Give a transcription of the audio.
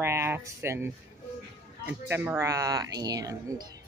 Crafts and ephemera and